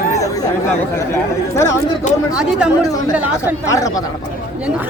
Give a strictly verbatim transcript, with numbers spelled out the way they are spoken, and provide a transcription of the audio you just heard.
సరే, అందరు గవర్నమెంట్ అది తమ్ముడు, ఇంకా లాస్ట్ అండ్ ఆడరా పద, ఆడపద. ఎందుకు?